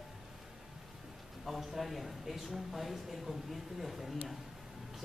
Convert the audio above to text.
Australia es un país del continente de Oceanía.